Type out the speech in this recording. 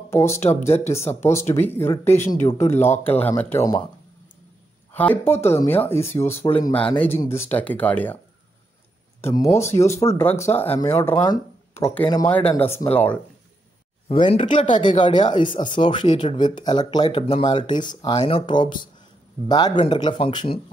Post-op jet is supposed to be irritation due to local hematoma. Hypothermia is useful in managing this tachycardia. The most useful drugs are amiodarone, procainamide and esmolol. Ventricular tachycardia is associated with electrolyte abnormalities, inotropes, bad ventricular function,